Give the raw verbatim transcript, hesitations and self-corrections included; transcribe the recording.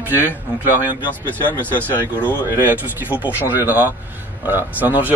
Pied. Donc là, rien de bien spécial, mais c'est assez rigolo. Et là, il y a tout ce qu'il faut pour changer le drap. Voilà, c'est un environnement.